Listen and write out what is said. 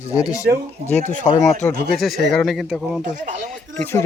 যেহেতু সবে মাত্র ঢুকেছে সেই কারণে কিন্তু এখন তো কিছু।